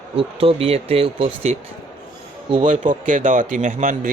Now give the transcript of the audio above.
উক্ত বিয়েতে উপস্থিত উভয় পক্ষের দাওয়াতি মেহমান।